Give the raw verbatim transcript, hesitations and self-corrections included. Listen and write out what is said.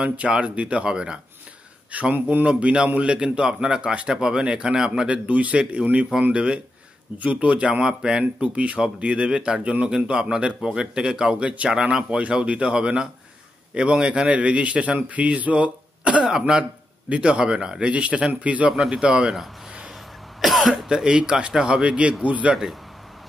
Charge দিতে হবে না, সম্পূর্ণ বিনামূল্যে কিন্তু আপনারা কাজটা পাবেন। এখানে আপনাদের দুই সেট ইউনিফর্ম দেবে, জুতো, জামা, প্যান্ট, টুপি সব দিয়ে দেবে। তার জন্য কিন্তু আপনাদের পকেট থেকে কাউকে চারানা পয়সাও দিতে হবে না এবং এখানে রেজিস্ট্রেশন ফিজও আপনার দিতে হবে না, রেজিস্ট্রেশন ফিজও আপনার দিতে হবে না। তা এই কাজটা হবে গিয়ে গুজরাটে।